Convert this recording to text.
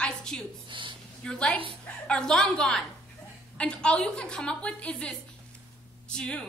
Ice cubes. Your legs are long gone, and all you can come up with is this June.